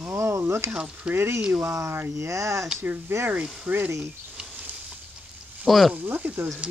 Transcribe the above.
Oh, look how pretty you are. Yes, you're very pretty. Oh, yeah. Oh, look at those.